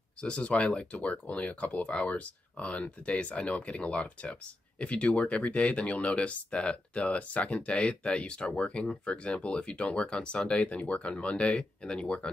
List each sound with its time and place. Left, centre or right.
0.2 s speech: left